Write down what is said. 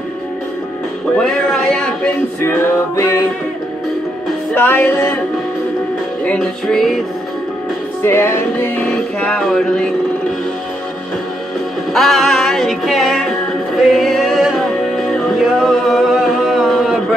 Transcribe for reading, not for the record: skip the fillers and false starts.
Where I happen to be, silent in the trees, standing cowardly. I can feel your breath.